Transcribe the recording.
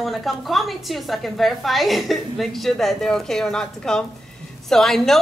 Want to come, call me too so I can verify, make sure that they're okay or not to come. So I know.